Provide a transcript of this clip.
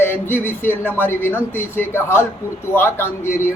એમજીવીસીએલને મારી વિનંતી છે કે હાલ પૂરતું આ કામગીરી.